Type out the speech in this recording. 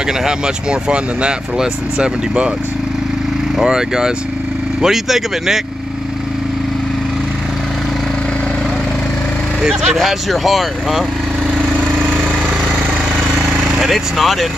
Gonna have much more fun than that for less than 70 bucks. All right, guys. What do you think of it, Nick? It has your heart, huh? And it's not in